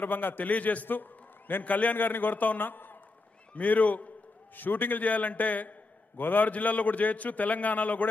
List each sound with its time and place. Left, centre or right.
0.0 s a man's voice: left